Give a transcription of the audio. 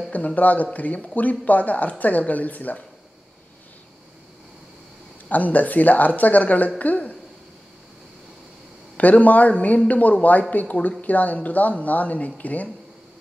நன்றாக தெரியும். குறிப்பாக அர்ச்சகர்களில் சிலர். அந்த சில அர்ச்சகர்களுக்கு பெருமாள் மீண்டும் ஒரு வாய்ப்பை கொடுக்கிறான் என்றுதான் நான் நினைக்கிறேன்.